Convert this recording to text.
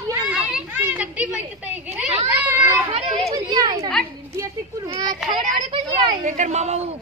चड्डी पर के तई। एकर मामा।